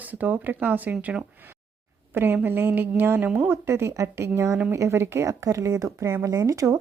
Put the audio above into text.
ప్రకాశించును. ప్రేమ లేని జ్ఞానము ఉత్తది. అట్టి జ్ఞానము ఎవరికీ అక్కర్లేదు. ప్రేమ లేనిచో.